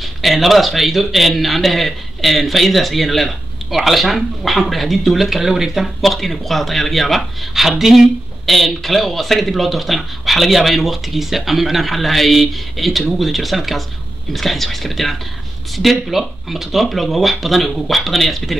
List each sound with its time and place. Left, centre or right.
0.0 s a man's voice: centre